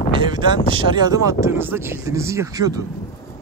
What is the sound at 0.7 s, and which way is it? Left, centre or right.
Speech, centre.